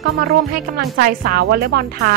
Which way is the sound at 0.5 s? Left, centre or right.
Right.